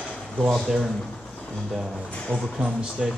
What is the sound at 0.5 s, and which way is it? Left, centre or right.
Speech, centre.